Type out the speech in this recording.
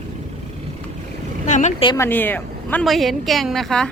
น้ำมันเต็มอันนี้ มันบ่เห็นแก่งนะคะ